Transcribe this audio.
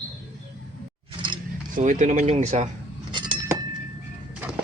So ito naman yung isa.